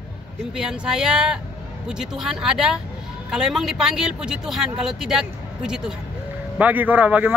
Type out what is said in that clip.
Impian saya, puji Tuhan ada. Kalau emang dipanggil, puji Tuhan. Kalau tidak, puji Tuhan. Bagi Cora, bagaimana?